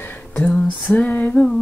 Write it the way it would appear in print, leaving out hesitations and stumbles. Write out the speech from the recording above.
Don't say.